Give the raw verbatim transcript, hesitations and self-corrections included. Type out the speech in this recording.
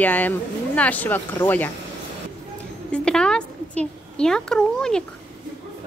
Нашего кроля. Здравствуйте, я кролик.